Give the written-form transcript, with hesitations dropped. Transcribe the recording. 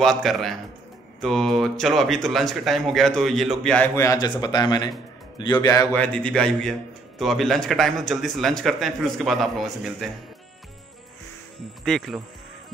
बात कर रहे हैं। तो चलो अभी तो लंच का टाइम हो गया है, तो ये लोग भी आए हुए हैं आज, जैसे बताया मैंने, लियो भी आया हुआ है, दीदी भी आई हुई है। तो अभी लंच का टाइम है, तो जल्दी से लंच करते हैं, फिर उसके बाद आप लोगों से मिलते हैं। देख लो।